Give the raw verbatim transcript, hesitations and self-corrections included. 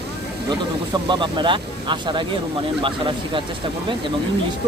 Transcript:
যতটুকু সম্ভব আপনারা আসার আগে রোমানিয়ান ভাষাটা শেখার চেষ্টা করবেন এবং ইংলিশ তো।